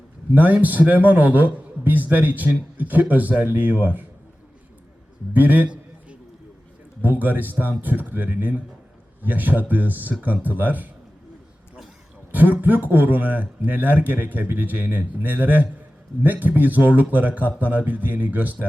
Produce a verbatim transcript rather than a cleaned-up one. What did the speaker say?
Naim Süleymanoğlu bizler için iki özelliği var. Biri Bulgaristan Türklerinin yaşadığı sıkıntılar, Türklük uğruna neler gerekebileceğini, nelere, ne gibi zorluklara katlanabildiğini göster.